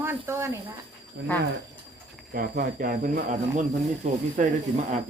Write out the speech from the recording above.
อนตัวนี่ละ เพิ่นมากราบพระอาจารย์เพิ่นมาอาบน้ำมนต์เพิ่นมีโศกมีไส้แล้วสิมาอาบ